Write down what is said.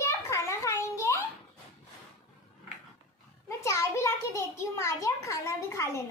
आप खाना खाएंगे? मैं चाय भी लाके देती हूँ माँ जी, आप खाना भी खा लेना।